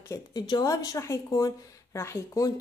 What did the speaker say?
الجواب إيش راح يكون؟ راح يكون.